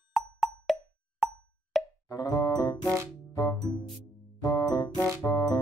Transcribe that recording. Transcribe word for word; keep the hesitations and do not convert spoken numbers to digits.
(no speech)